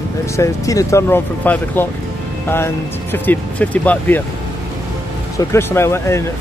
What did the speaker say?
It says Tina Turner on from 5 o'clock and 50 baht beer. So Chris and I went in at